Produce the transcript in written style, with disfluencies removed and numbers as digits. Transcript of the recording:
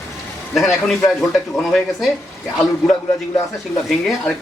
দেখেন এখনই প্রায় ঝোলটা একটু ঘন হয়ে গেছে। আলুর গুঁড়া গুঁড়া যেগুলো আছে সেগুলো ভেঙে আরেকটু।